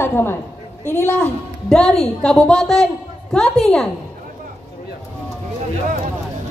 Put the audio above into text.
Inilah dari Kabupaten Katingan.